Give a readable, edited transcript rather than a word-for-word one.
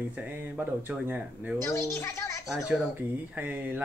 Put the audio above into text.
Mình sẽ bắt đầu chơi nha. Nếu ai chưa đăng ký hay.